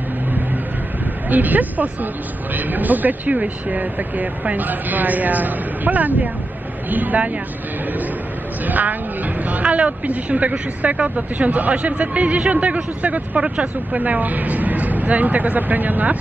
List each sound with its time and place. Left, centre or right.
1.3 s speech: right
8.6 s speech: right